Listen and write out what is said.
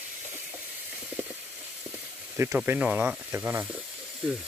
Tiếp cho bên nó đó, chả con nào.